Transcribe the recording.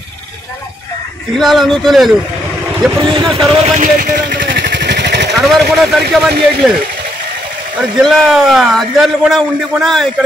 Signal అందుతలేదు. ఎప్పుడు చూసినా server పని చేయట్లేదు అంటే సర్వర్ కూడా సరిగ్గా పని చేయట్లేదు. మరి జిల్లా అధికారులు కూడా ఉండి కూడా ఇక్కడ.